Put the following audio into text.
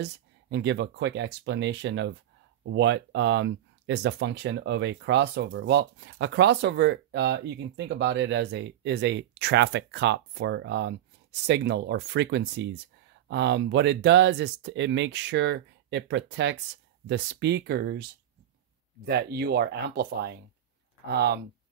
And give a quick explanation of what is the function of a crossover. Well, a crossover, you can think about it as a traffic cop for signal or frequencies. What it does is it makes sure it protects the speakers that you are amplifying.